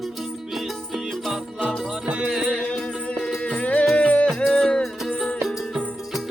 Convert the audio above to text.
বৃষ্টি পাতলা ঝরে।